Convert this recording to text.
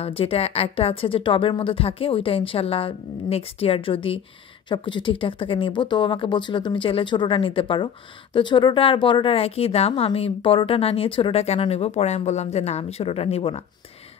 যেটা একটা আছে যে টবের মধ্যে থাকে, ওইটা ইনশাল্লাহ নেক্সট ইয়ার যদি সব কিছু ঠিকঠাক থাকে নিব। তো আমাকে বলছিল তুমি চাইলে ছোটোটা নিতে পারো। তো ছোটোটা আর বড়টার একই দাম, আমি বড়টা না নিয়ে ছোটোটা কেন নিব? পরে আমি বললাম যে না, আমি ছোটোটা নিব না।